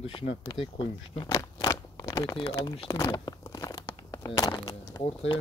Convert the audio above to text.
Dışına petek koymuştum. O peteği almıştım ya. Ortaya.